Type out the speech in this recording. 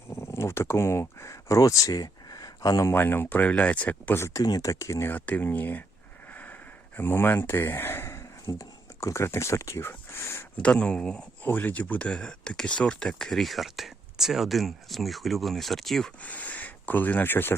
Ну, в такому році аномальному проявляються як позитивні, так і негативні моменти конкретних сортів. В даному огляді буде такий сорт, як Ріхард. Це один з моїх улюблених сортів. Коли навчався.